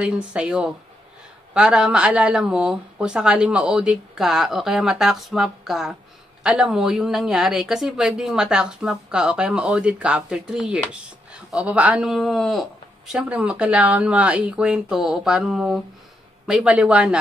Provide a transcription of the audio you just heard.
Rin sa'yo. Para maalala mo kung sakaling ma-audit ka o kaya ma-tax map ka, alam mo yung nangyari. Kasi pwedeng ma-tax map ka o kaya ma-audit ka after 3 years. O paano mo, syempre kailangan maikwento o paano mo maipaliwanag.